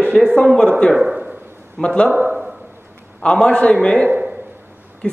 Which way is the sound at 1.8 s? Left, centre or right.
Left.